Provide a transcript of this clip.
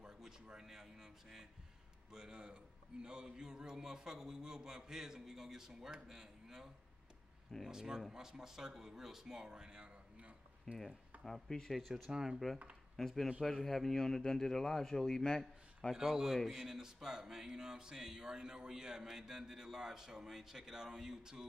Work with you right now, you know what I'm saying? But, you know, if you a real motherfucker, we will bump heads and we gonna get some work done, you know? My circle is real small right now, though, you know? Yeah, I appreciate your time, bro. And it's been a pleasure having you on the Done Did It Live show, E-Mac. Like always. I love being in the spot, man. You know what I'm saying? You already know where you at, man. Done Did It Live show, man. Check it out on YouTube.